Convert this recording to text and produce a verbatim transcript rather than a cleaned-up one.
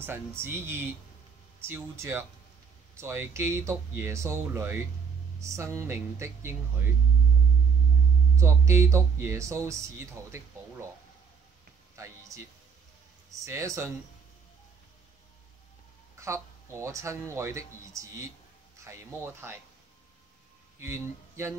神旨意，照着在基督耶穌裏生命的應許，作基督耶穌使徒的保羅。第二節，寫信給我親愛的兒子提摩太，願恩。